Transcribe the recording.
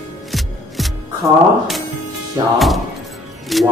ཁ་ཞ་ཝ།